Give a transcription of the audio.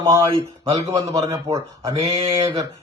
നൽകുമെന്ന് പറഞ്ഞപ്പോൾ അനേകർ